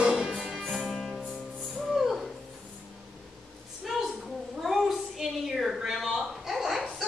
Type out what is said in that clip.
Ooh. Smells gross in here, Grandma. Oh, I'm